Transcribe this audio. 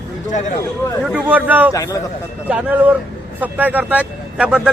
युट्यूबवर चॅनलवर सबस्क्राईब करतायत, त्याबद्दल.